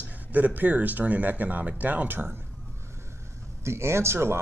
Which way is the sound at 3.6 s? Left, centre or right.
Right.